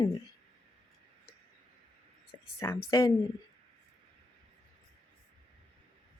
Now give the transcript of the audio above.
ใส่สามเส้น